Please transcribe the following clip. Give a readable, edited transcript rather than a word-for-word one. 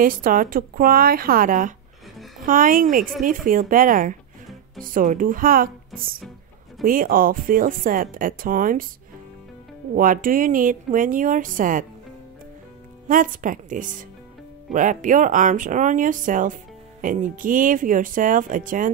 Start to cry harder. Crying makes me feel better. So do hugs. We all feel sad at times. What do you need when you are sad? Let's practice. Wrap your arms around yourself and give yourself a gentle